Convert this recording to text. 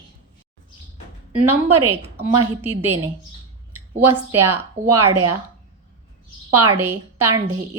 Number 1, माहिती देणे. वस्त्या, वाड्या, पाडे, तांडे.